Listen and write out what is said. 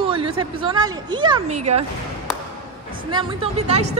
Júlio, você pisou na linha. Ih, amiga, isso não é muito ambidestro.